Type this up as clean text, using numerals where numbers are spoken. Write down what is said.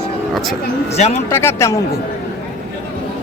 আচ্ছা। যেমন টাকা তেমন গরু।